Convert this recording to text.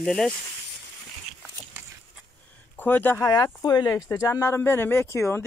Köyde hayat böyle işte canlarım benim, ekiyorsun.